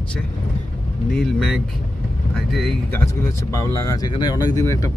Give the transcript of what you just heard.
হচ্ছে নীল মেঘ। আর এই গাছগুলো হচ্ছে বাবলা গাছ। এখানে অনেকদিন একটা।